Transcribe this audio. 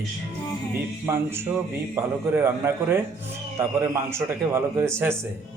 Beef মাংস, beef ভালো করে রান্না করে তারপরে মাংসটাকে ভালো করে ছেঁচে।